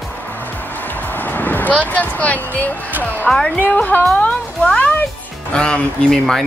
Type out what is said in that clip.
Welcome to our new home. Our new home? What? You mean my